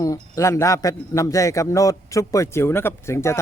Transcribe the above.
ลันดาเพชรนำใจกับโนตซุปเปอร์จิ๋วนะครับถึงจะ